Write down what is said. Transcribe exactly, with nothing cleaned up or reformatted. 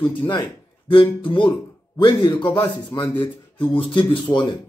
twenty-nine. Then tomorrow, when he recovers his mandate, he will still be sworn in.